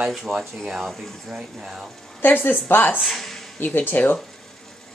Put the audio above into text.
Guys watching out, because right now... There's this bus you could do.